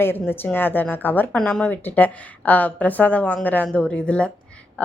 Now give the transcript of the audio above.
இருந்துச்சுங்க. அதை நான் கவர் பண்ணாமல் விட்டுட்டேன் பிரசாதம் வாங்குற அந்த ஒரு இதில்.